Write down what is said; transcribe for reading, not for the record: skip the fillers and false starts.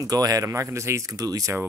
Go ahead. I'm not going to say he's completely terrible.